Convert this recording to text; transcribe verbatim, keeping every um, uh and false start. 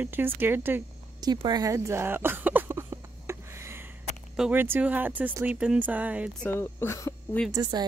We're too scared to keep our heads out. But we're too hot to sleep inside, so we've decided.